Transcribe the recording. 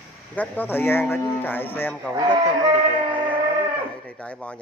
Quý khách có thời gian đến trại xem, còn quý khách không có điều kiện thời gian đến trại thì trại bò.